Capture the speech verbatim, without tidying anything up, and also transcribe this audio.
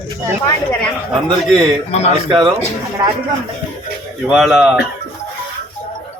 అందరికీ నమస్కారం. ఇవాళ.